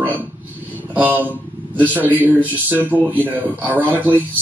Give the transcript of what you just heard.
Run. This right here is just simple, you know, ironically,